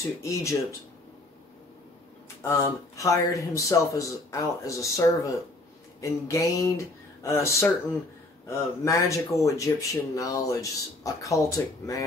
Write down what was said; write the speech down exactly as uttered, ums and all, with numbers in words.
To Egypt, um, hired himself as out as a servant, and gained uh, certain uh, magical Egyptian knowledge, occultic magic.